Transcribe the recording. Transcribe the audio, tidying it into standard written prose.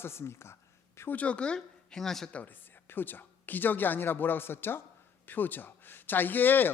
썼습니까? 표적을 행하셨다고 그랬어요. 표적. 기적이 아니라 뭐라고 썼죠? 표적. 자, 이게